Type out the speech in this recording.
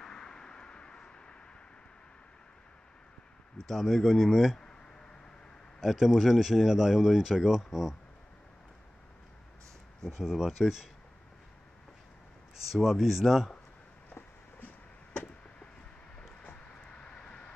Witamy, gonimy. Ale te murzyny się nie nadają do niczego. O. Proszę zobaczyć. Słabizna.